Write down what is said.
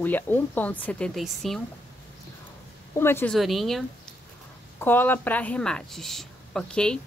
Agulha 1,75, uma tesourinha, cola para arremates, ok?